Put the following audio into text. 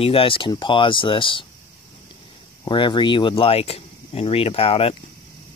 You guys can pause this wherever you would like and read about it.